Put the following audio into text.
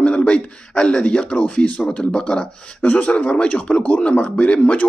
من البيت الذي يقرأ فيه سورة البقرة. رسول صلی الله فرمایي چې خپل کورونه مقبره مه.